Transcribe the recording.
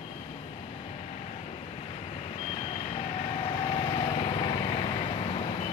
(no speech)